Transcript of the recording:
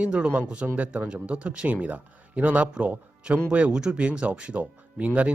인들로만 구성됐다는 점도 특징입니다. 이는 앞으로 정부의 우주비행사 없이도 민간인